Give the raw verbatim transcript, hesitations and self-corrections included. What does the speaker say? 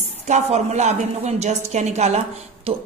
इसका फॉर्मूला अभी हम लोगों ने जस्ट क्या निकाला, तो।